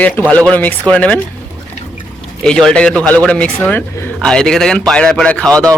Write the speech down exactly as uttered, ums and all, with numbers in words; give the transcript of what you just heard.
একটু ভালো করে মিক্স করে নেবেন, এই জলটাকে একটু ভালো করে মিক্স নেবেন। আর এদিকে দেখেন পায়রা পায়রা খাওয়া দাওয়া।